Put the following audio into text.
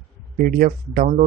PDF download.